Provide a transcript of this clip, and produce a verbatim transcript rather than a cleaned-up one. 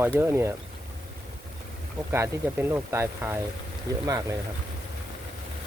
เยอะเนี่ย โอกาสที่จะเป็นโรคตายพายเยอะมากเลยนะครับ